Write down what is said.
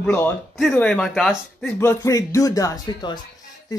Blood. This way my das. This blood really do das because.